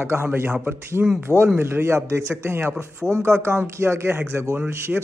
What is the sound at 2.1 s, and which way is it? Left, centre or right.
A man's voice, right.